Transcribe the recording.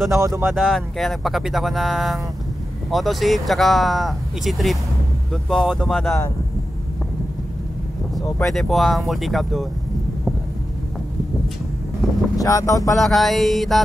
Doon ako dumadaan, kaya nagpakapit ako ng Autosave tsaka Easy Trip. Doon po ako dumadaan. So pwede po ang multicab doon. Shoutout pala kay